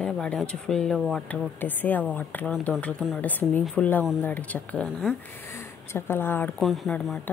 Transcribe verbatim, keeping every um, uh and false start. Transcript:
వాడే వచ్చి full water కొట్టేసి ఆ వాటర్లో దొండ్రుతున్నాడు. స్విమ్మింగ్ పూల్ లా ఉంది ఆడికి, చక్కగా చక్కగా అలా ఆడుకుంటున్నాడు అనమాట.